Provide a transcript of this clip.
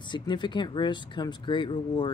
Significant risk comes great reward.